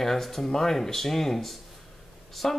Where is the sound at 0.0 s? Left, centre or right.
Centre.